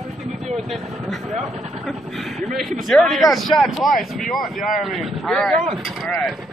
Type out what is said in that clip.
Anything to do with it. Yep. You're making us You already got shot twice. If you want, I mean, all right. Going. All right.